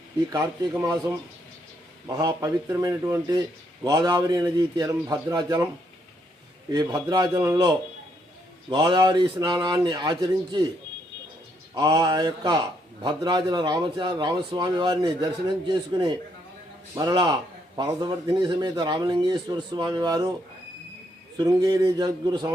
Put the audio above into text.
ఈ కార్తీక మాసం మహాపవిత్రమైనటువంటి గోదావరి నదీ తీరం భద్రాచలం. ఈ భద్రాచలంలో గోదావరి స్నానాన్ని ఆచరించి ఆ యొక్క భద్రాచల రామస్వామి వారిని దర్శనం చేసుకుని మరలా పర్వతవర్ధిని సమేత రామలింగేశ్వర స్వామి వారు, శృంగేరి జగద్గురు.